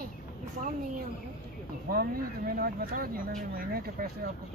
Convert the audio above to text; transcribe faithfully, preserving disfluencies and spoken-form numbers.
Form नहीं है हमारा। तो फॉर्म नहीं तो मैंने आज बता दिया ना, मैं महीने के पैसे आपको।